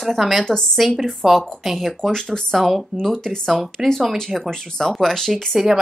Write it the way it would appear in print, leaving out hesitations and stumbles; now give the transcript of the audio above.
Tratamento eu sempre foco em reconstrução, nutrição, principalmente reconstrução. Eu achei que seria